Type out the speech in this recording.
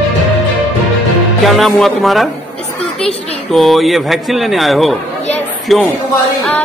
क्या नाम हुआ तुम्हारा? स्तुति श्री। तो ये वैक्सीन लेने आए हो? यस। क्यों?